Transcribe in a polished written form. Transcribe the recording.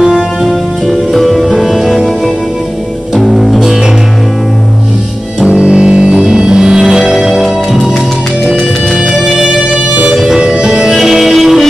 (no speech)